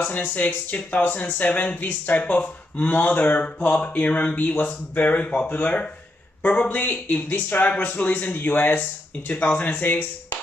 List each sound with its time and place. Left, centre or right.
0.0 s speech: left